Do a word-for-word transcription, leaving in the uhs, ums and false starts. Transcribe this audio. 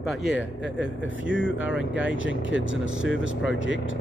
But yeah, if you are engaging kids in a service project,